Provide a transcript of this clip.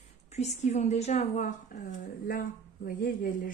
Puisqu'ils vont déjà avoir là, vous voyez, il y a le